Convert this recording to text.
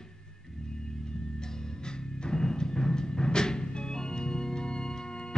(no speech)